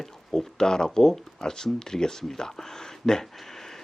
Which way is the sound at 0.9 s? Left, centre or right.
Centre.